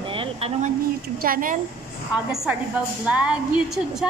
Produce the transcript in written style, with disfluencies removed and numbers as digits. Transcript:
Ano nga yung YouTube channel? August Sardival Vlog YouTube channel.